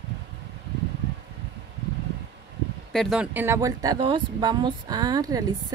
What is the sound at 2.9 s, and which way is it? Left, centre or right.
A woman's voice, centre.